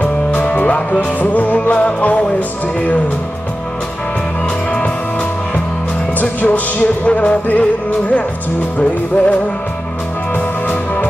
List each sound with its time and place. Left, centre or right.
0.0 s music: left
6.1 s music: left
8.7 s music: left